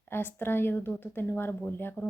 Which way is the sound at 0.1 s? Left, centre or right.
Left.